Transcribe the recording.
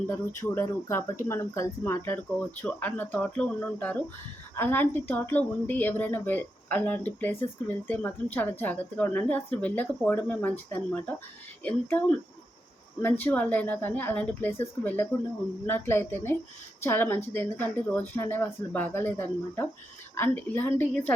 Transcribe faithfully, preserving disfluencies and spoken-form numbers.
ఉండరు, చూడరు కాబట్టి మనం కలిసి మాట్లాడుకోవచ్చు అన్న థాట్లో ఉండుంటారు. అలాంటి థాట్లో ఉండి ఎవరైనా వె అలాంటి ప్లేసెస్కి వెళ్తే మాత్రం చాలా జాగ్రత్తగా ఉండండి. అసలు వెళ్ళకపోవడమే మంచిదన్నమాట. ఎంత మంచి వాళ్ళైనా కానీ అలాంటి ప్లేసెస్కి వెళ్ళకుండా ఉన్నట్లయితేనే చాలా మంచిది. ఎందుకంటే రోజులు అనేవి అసలు బాగాలేదన్నమాట. అండ్ ఇలాంటి.